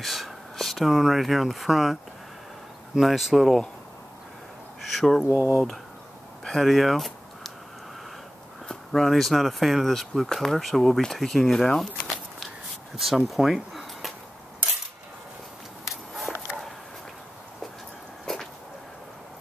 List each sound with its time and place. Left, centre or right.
0.0 s speech: centre
4.9 s speech: centre
5.2 s speech: left
6.4 s a sound: centre
8.6 s speech: centre
12.9 s speech: centre
13.3 s a sound: centre
15.8 s walk: centre
18.2 s a sound: centre